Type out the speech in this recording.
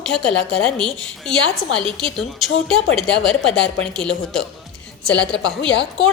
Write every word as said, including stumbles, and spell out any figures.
मोठ्या कलाकारांनी याच मालिकेतून छोट्या पडद्यावर पदार्पण केलं होतं. चला तर पाहूया कोण.